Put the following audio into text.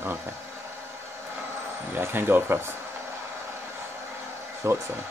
Oh, okay. Yeah, I can go across. Thought so.